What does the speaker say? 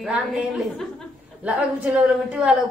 రాంది ఏం లేదు. లవకుశలో పెట్టి వాళ్ళ.